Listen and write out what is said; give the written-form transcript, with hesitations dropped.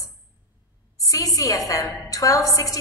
CCFM 1260.